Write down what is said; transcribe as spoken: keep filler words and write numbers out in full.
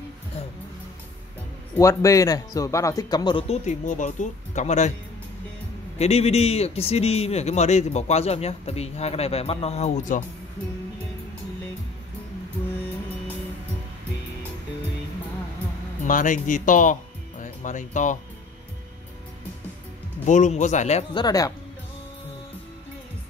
u ét bê này, rồi bác nào thích cắm Bluetooth thì mua Bluetooth cắm vào đây. Cái đê vê đê, cái xê đê với cái em đê thì bỏ qua giúp em nhé, tại vì hai cái này về mắt nó hao hụt rồi. Màn hình thì to. Đấy, màn hình to, volume có giải led rất là đẹp.